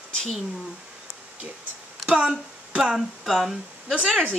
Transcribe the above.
Team Get. Bum, bum, bum. No, seriously.